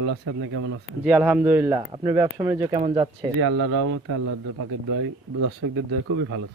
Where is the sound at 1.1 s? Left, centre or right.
Centre.